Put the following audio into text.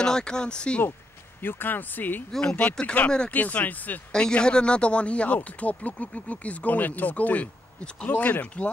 And I can't see. Look, you can't see. No, but the camera can see. And you had another one here up the top. Look, look, look, look. It's going, it's going. Too. It's Look at him.